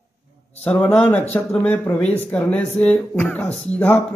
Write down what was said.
श्रवणा नक्षत्र में प्रवेश करने से उनका सीधा।